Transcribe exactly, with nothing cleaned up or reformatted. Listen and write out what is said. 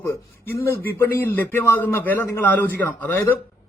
ഇന്ന് വിപണിയിൽ ലഭ്യമാകുന്ന വില നിങ്ങൾ ആലോചിക്കണം. അതായത്.